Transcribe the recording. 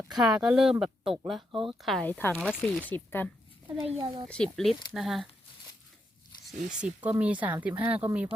ราคาก็เริ่มแบบตกแล้วเขาขายถังละ40กัน ทำไมยอรถ 10 ลิตรนะคะ40ก็มี35ก็มี